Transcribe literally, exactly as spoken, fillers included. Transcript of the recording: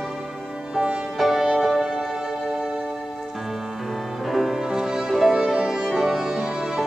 (no speech)